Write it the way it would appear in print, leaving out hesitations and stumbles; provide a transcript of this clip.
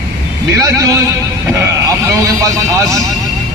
मेरा जो आप लोगों के पास खास।